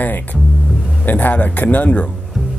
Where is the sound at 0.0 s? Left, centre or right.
Left.